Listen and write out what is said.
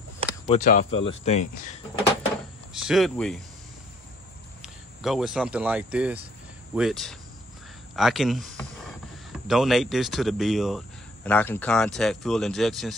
What y'all fellas think? Should we go with something like this, which I can donate this to the build and I can contact Fuel Injection.